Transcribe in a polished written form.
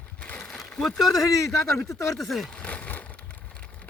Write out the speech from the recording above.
করতে পারতেছে, দাঁতার ভিতর পারতেছে।